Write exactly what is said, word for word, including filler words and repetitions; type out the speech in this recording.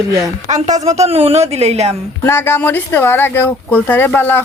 আন্তাজ মতো নুনও দিলাইলাম। নাগা মরিচ দেওয়ার আগে সকলতারে বালা।